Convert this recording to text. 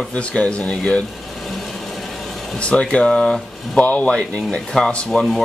If this guy's any good. It's like a ball lightning that costs one more.